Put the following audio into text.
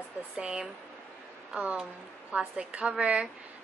The same plastic cover.